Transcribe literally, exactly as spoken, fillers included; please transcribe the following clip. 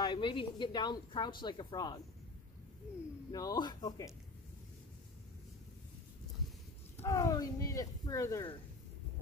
Maybe get down, crouch like a frog. No? Okay. Oh, you made it further.